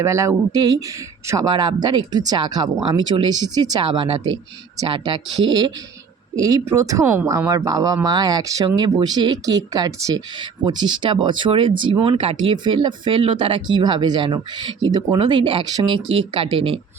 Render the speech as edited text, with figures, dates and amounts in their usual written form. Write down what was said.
সকালবেলা উঠেই সবার আবদার একটু চা খাবো। আমি চলে এসেছি চা বানাতে। চাটা খেয়ে এই প্রথম আমার বাবা মা একসঙ্গে বসে কেক কাটছে। 25টা বছরের জীবন কাটিয়ে ফেললো তারা কীভাবে যেন, কিন্তু কোনো দিন একসঙ্গে কেক কাটেনি।